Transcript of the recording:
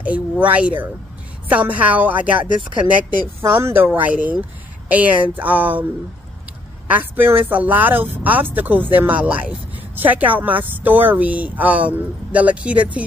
A writer. Somehow I got disconnected from the writing, and I experienced a lot of obstacles in my life. Check out my story, the Laketta T.